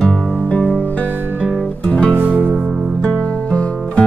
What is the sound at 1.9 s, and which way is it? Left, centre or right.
Music, left.